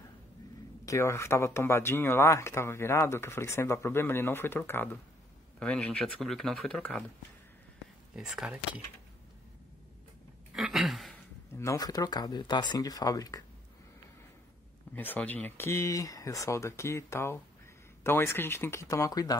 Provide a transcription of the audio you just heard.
Que eu tava tombadinho lá, que tava virado, que eu falei que sempre dá problema, ele não foi trocado. Tá vendo? A gente já descobriu que não foi trocado. Esse cara aqui. Não foi trocado, ele tá assim de fábrica. Ressoldinho aqui, ressolda aqui e tal. Então é isso que a gente tem que tomar cuidado.